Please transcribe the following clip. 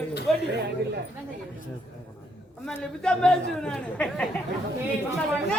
அம்மா, இப்படித்தான் பேசுவேன் நானு. அம்மா, என்ன?